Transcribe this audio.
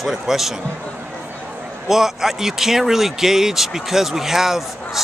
What a question. Well, you can't really gauge because we have